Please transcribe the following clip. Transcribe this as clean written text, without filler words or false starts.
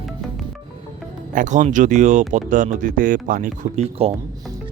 এখন যদিও পদ্মা নদীতে পানি খুবই কম।